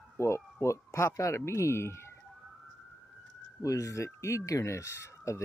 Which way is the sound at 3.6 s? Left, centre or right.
Left.